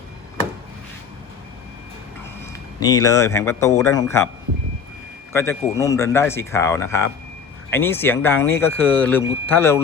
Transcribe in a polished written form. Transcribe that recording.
นี่เลยแผงประตูด้านคนขับ ก็จะกุนุ่มเดินได้สีขาวนะครับไอ้นี่เสียงดังนี่ก็คือลืมถ้าเรา